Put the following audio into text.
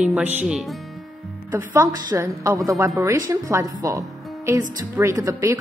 Machine. The function of the vibration platform is to break the big